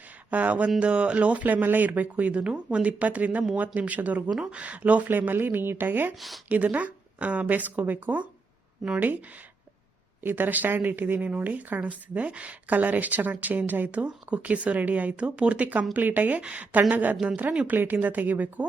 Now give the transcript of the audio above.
ಒಂದು ಲೋ ಫ್ಲೇಮಲ್ಲೇ ಇರಬೇಕು ಇದನ್ನು. ಒಂದು 20ರಿಂದ 30 ನಿಮಿಷದವರೆಗೂ ಲೋ ಫ್ಲೇಮಲ್ಲಿ ನೀಟಾಗಿ ಇದನ್ನು ಬೇಯಿಸ್ಕೋಬೇಕು. ನೋಡಿ, ಈ ಥರ ಸ್ಟ್ಯಾಂಡ್ ಇಟ್ಟಿದ್ದೀನಿ ನೋಡಿ, ಕಾಣಿಸ್ತಿದೆ. ಕಲರ್ ಎಷ್ಟು ಚೆನ್ನಾಗಿ ಚೇಂಜ್ ಆಯಿತು. ಕುಕ್ಕೀಸು ರೆಡಿ ಆಯಿತು. ಪೂರ್ತಿ ಕಂಪ್ಲೀಟಾಗಿ ತಣ್ಣಗಾದ ನಂತರ ನೀವು ಪ್ಲೇಟಿಂದ ತೆಗಿಬೇಕು.